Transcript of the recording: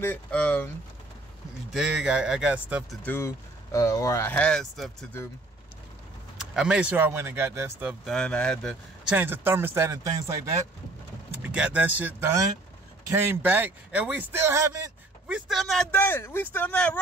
You dig? I got stuff to do, or I had stuff to do. I made sure I went and got that stuff done. I had to change the thermostat and things like that. I got that shit done. Came back, and we still not done. We still not